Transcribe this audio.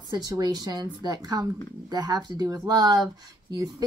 Situations that have to do with love. You